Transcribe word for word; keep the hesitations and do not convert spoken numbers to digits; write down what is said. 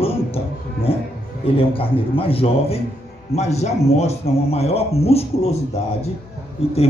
Planta, né? Ele é um carneiro mais jovem, mas já mostra uma maior musculosidade em termos